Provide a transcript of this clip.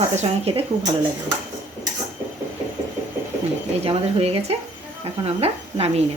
ভাতের সঙ্গে খেতে খুব ভালো লাগবে। এই যে আমাদের হয়ে গেছে, এখন আমরা নামিয়ে নেব।